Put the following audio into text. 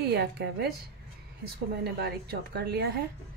या कैबेज, इसको मैंने बारीक चॉप कर लिया है।